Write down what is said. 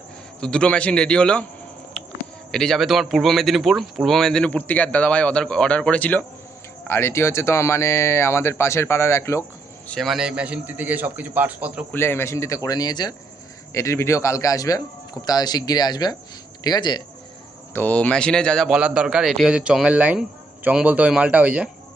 তো দুটো machine ready হলো। এটি যাবে তোমার পূর্ব মেদিনীপুর। পূর্ব মেদিনীপুর থেকে এক দাদাভাই অর্ডার করেছিল। আর এটি হচ্ছে তোমার মানে আমাদের পাশের পাড়ার এক লোক, সে মানে এই মেশিনটি থেকে সব কিছু পার্টসপত্র খুলে এই মেশিনটিতে করে নিয়েছে। এটির ভিডিও কালকে আসবে, খুব তাড়াতাড়ি শিগগিরই আসবে, ঠিক আছে। তো মেশিনে যা যা বলার দরকার, এটি হচ্ছে চঙের লাইন। চং বলতে ওই মালটা ওই যে।